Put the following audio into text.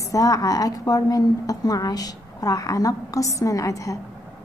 الساعة أكبر من 12 راح أنقص من عدها.